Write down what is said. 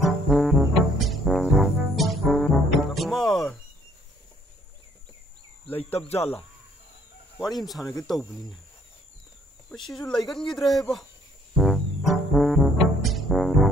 Kumar ꯂꯩꯇꯕ ꯖꯥꯠꯂꯥ? ꯋꯥꯔꯤ ꯑꯃ ꯁꯥꯟꯅꯒꯦ ꯇꯧꯕꯅꯤꯅꯦ꯫ ꯃꯁꯤꯁꯨ ꯂꯩꯒꯟꯈꯤꯗ꯭ꯔꯦ ꯍꯥꯏꯕ꯫